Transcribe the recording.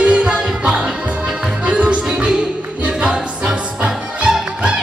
Pan, v družbi ni nikdar zaspan.